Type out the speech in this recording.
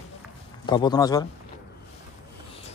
Kapotini ochib yuboring.